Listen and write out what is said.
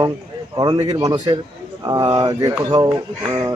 করণদিঘির মানুষের যে কোথাও।